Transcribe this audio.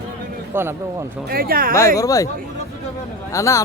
কোন আপনি কোন সমস্যা ভাই, বড় ভাই না।